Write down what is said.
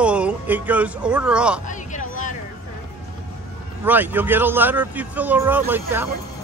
It goes order up. Oh, you get a letter. Right, you'll get a letter if you fill a row like that one.